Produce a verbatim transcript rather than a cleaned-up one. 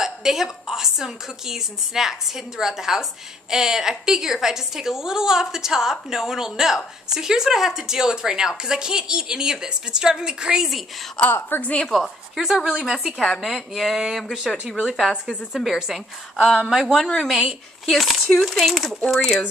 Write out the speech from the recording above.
They have awesome cookies and snacks hidden throughout the house, and I figure if I just take a little off the top, no one will know. So here's what I have to deal with right now, because I can't eat any of this, but it's driving me crazy. Uh, for example, here's our really messy cabinet. Yay, I'm gonna show it to you really fast because it's embarrassing. Um, my one roommate, he has two things of Oreos.